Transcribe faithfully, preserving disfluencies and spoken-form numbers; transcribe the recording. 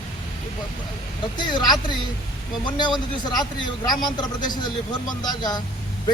ಬ- ಬ- ಪ್ರತಿ ರಾತ್ರಿ, ಮೊನ್ನೆ ಒಂದು ದಿವಸ ರಾತ್ರಿ ಗ್ರಾಮಾಂತರ ಪ್ರದೇಶದಲ್ಲಿ ಫೋನ್ ಬಂದಾಗ.